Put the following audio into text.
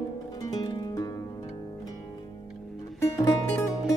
(no speech)